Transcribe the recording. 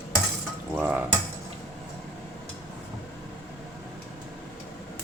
Wow.